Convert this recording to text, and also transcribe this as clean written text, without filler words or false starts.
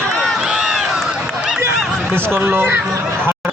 Miss করলো।